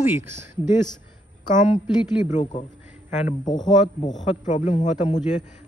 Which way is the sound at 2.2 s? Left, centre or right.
Left.